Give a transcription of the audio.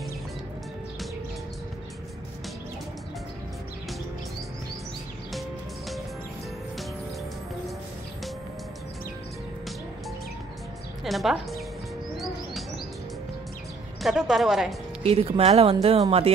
என்னப்பா கதை தர வரேன். இதுக்கு மேலே வந்து மதியம்.